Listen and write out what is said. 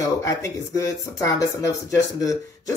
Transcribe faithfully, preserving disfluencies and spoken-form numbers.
I think it's good. Sometimes that's another suggestion to just